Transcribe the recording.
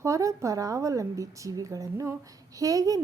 ಹೊರ ಪರಾವಲಂಬಿ ಜೀವಿಗಳನ್ನು ಹೇಗೆ?